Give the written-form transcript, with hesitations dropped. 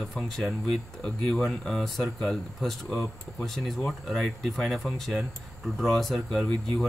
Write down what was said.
Function with a given circle. First question is what? Write, define a function to draw a circle with given.